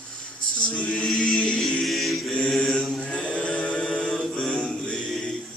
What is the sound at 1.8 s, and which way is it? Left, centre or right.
Mantra, centre.